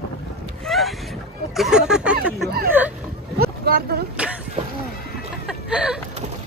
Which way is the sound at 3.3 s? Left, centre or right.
Right.